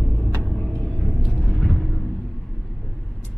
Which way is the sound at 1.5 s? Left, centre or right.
Centre.